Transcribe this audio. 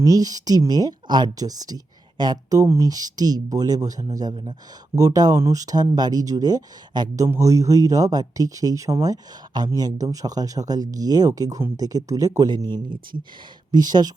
মিষ্টি মেয়ে আর্যশ্রী, এত মিষ্টি বলে বোঝানো যাবে না। গোটা অনুষ্ঠান বাড়ি জুড়ে একদম হৈ হৈ রব। আর ঠিক সেই সময় আমি একদম সকাল সকাল গিয়ে ওকে ঘুম থেকে তুলে কোলে নিয়ে নিয়েছি। বিশ্বাস।